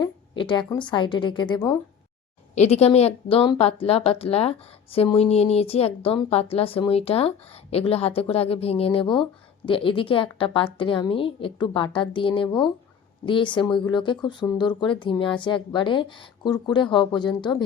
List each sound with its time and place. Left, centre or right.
0.0 s a woman's voice: centre
2.6 s speech: left